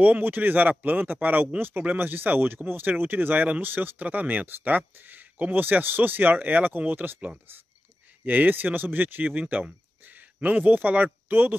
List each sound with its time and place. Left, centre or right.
0.0 s a man's voice: right